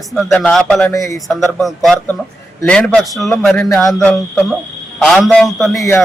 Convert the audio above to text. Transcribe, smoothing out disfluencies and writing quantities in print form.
దాన్ని ఆపాలని ఈ సందర్భంగా కోరుతున్నాం. లేని పక్షంలో మరిన్ని ఆందోళనతో.